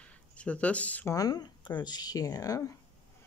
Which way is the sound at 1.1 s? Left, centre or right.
Left.